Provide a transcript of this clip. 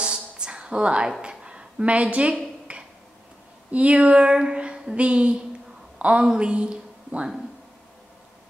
Like magic, you're the only one.